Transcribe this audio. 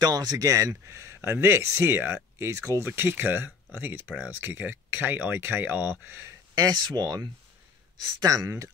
Dart again, and this here is called the Kikr, I think it's pronounced Kikr, Kikr S1 stand.